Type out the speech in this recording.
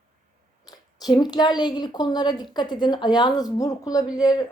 Kemiklerle ilgili konulara dikkat edin. Ayağınız burkulabilir.